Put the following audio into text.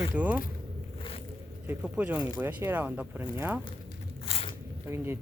도 저희 북부종이고요. 시에라 원더풀은요. 여기 이제.